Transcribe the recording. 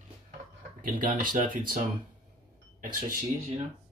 You can garnish that with some extra cheese, you know.